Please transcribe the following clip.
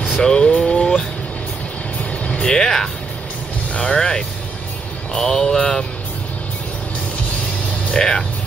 So, yeah. All right. Yeah.